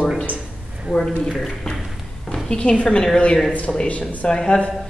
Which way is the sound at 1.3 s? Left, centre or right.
Centre.